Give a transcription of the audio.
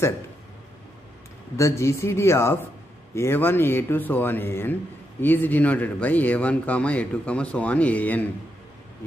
Set. The GCD of A1, A2 so on An is denoted by A1 comma A2 comma so on An.